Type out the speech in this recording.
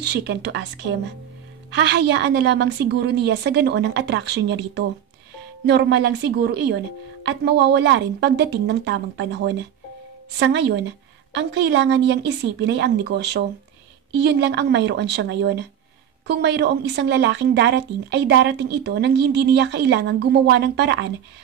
Chicken to ask him. Hahayaan na lamang siguro niya sa ganoon ang attraction niya rito. Normal lang siguro iyon at mawawala rin pagdating ng tamang panahon. Sa ngayon, ang kailangan niyang isipin ay ang negosyo. Iyon lang ang mayroon siya ngayon. Kung mayroong isang lalaking darating ay darating ito nang hindi niya kailangang gumawa ng paraan.